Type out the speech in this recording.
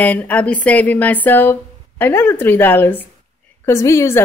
And I'll be saving myself another $3 because we use a